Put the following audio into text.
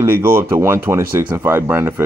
Go up to 126 and fight Brandon.